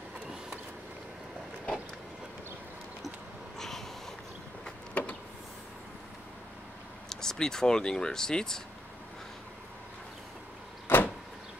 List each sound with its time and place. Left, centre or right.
3.5 s a sound: centre
5.0 s power windows: left
7.1 s speech: centre
10.9 s vehicle: left